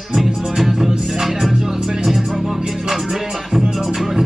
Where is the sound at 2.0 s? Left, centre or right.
Centre.